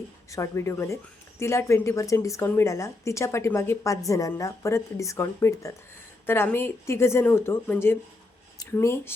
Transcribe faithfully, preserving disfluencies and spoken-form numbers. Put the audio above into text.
Short व्हिडिओमध्ये. तिला twenty percent discount मिळाला. तिच्या पाठीमागे पाच जणांना परत डिस्काउंट मिळतात. तर आम्ही तिघंजणं होतो, म्हणजे मी.